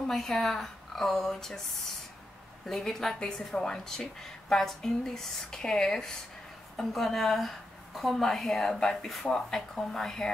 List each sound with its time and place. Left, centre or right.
0.0 s a woman's voice: centre